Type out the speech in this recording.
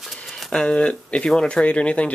If you want to trade or anything,